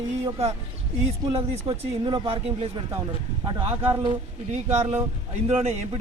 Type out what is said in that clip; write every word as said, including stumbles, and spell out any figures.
ఈ యొక్క ఈ స్కూల్లోకి తీసుకొచ్చి ఇందులో పార్కింగ్ ప్లేస్ పెడతా ఉన్నారు. అటు ఆ కార్లు, ఇటు ఈ కార్లు, ఇందులోనే ఎంపీ.